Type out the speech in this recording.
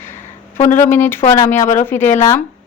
15 minute পর আমি আবারও ফিরে এলাম।